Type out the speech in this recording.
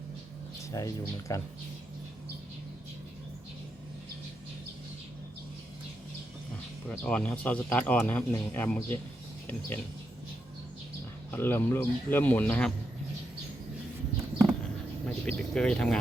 ใช้อยู่เหมือนกัน เปิด on นะครับ soft start on นะครับ1แอมป์เมื่อกี้เห็น พัดเริ่มหมุนนะครับ ไม่ได้ปิดเบรกเกอร์จะทำงาน